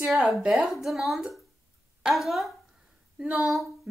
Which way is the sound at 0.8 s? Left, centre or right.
Centre.